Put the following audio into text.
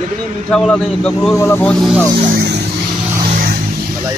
लेकिन ये मीठा वाला नहीं, गंगलोर वाला बहुत मीठा होता है। मलाई।